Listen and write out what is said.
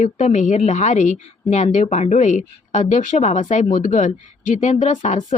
आयुक्त मेहेर लहारे, ज्ञानदेव पांडुळे, अध्यक्ष बाबासाहेब मुदगल, जितेंद्र सारसर.